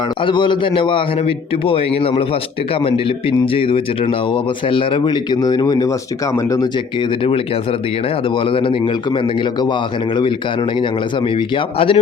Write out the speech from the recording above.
അതുപോലെ തന്നെ വാഹനം വിറ്റ് പോയെങ്കിൽ നമ്മൾ ഫസ്റ്റ് കമൻറ്റിൽ പിൻ ചെയ്ത് വെച്ചിട്ടുണ്ടാവും. അപ്പോൾ സെല്ലറെ വിളിക്കുന്നതിന് മുന്നേ ഫസ്റ്റ് കമൻറ്റ് ഒന്ന് ചെക്ക് ചെയ്തിട്ട് വിളിക്കാൻ ശ്രദ്ധിക്കണേ. അതുപോലെ തന്നെ നിങ്ങൾക്കും എന്തെങ്കിലുമൊക്കെ വാഹനങ്ങൾ വിൽക്കാനുണ്ടെങ്കിൽ ഞങ്ങളെ സമീപിക്കാം. അതിന്.